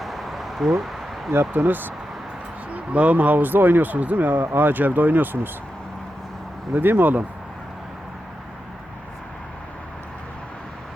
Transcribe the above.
Bu yaptığınız bağım havuzda oynuyorsunuz değil mi? Ağaç evde oynuyorsunuz. Öyle değil mi oğlum?